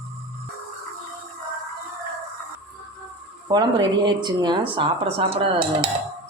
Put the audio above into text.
குழம்பு ரெடி ஆயிடுச்சுங்க. சாப்பிட சாப்பிட.